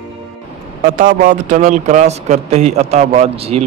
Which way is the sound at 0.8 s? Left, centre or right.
Right.